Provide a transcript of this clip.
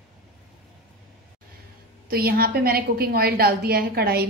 तो यहाँ पे मैंने कुकिंग ऑयल डाल दिया है कढ़ाई।